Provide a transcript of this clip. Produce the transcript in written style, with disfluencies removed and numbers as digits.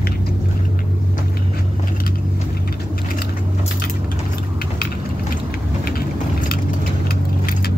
(no speech)